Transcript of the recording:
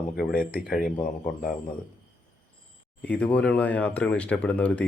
നമുക്കിവിടെ എത്തിക്കഴിയുമ്പോൾ നമുക്കുണ്ടാകുന്നത്. ഇതുപോലുള്ള യാത്രകൾ ഇഷ്ടപ്പെടുന്നവർ.